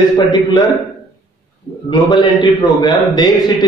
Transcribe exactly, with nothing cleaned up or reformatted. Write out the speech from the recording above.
This particular Global Entry Program, their citizens.